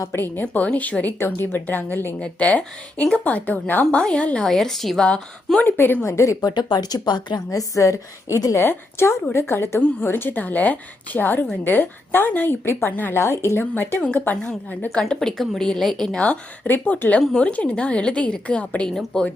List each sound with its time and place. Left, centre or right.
0.4 s speech: centre
2.1 s a woman's voice: centre
5.0 s a woman's voice: centre
5.6 s speech: left
6.4 s a woman's voice: left
7.8 s a woman's voice: left
8.5 s a woman's voice: left
14.9 s a woman's voice: centre
16.2 s a woman's voice: left